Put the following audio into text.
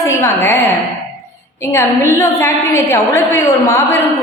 செய்வாங்க. எங்கள் மில்லும் ஃபேக்ட்ரி நேற்று அவ்வளோ பெரிய ஒரு மாபெரும்.